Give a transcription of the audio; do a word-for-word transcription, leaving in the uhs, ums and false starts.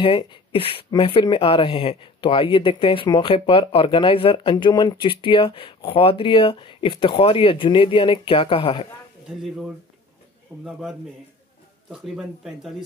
हैं इस महफिल में आ रहे हैं। तो आइए देखते हैं इस मौके पर ऑर्गेनाइज़र अंजुमन चिश्तिया क़ादरिया इफ्तिखारिया जुनेदिया ने क्या कहा है। दिल्ली रोड हुमनाबाद में तकरीबन पैंतालीस।